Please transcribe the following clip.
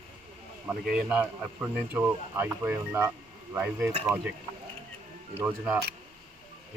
మనకి ఏమైనా ఎప్పటి నుంచో ఆగిపోయి ఉన్న రైల్వే ప్రాజెక్ట్ ఈ రోజున.